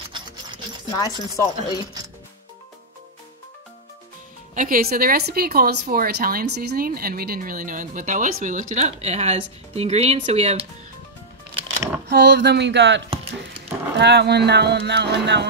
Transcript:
It's nice and salty. Okay, so the recipe calls for Italian seasoning, and we didn't really know what that was, so we looked it up. It has the ingredients, so we have all of them. We've got that one, that one, that one, that one.